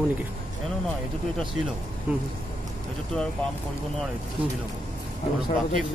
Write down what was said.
নেকি? নহয়, এইটোতো এতিয়া চিল হ'ব। এইটোতো আৰু পাম্প কৰিব নোৱাৰে, এইটোতো চিল হ'ব। আৰু বাকী।